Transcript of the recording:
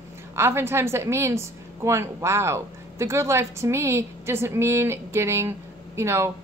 Oftentimes that means going, wow, the good life to me doesn't mean getting, you know,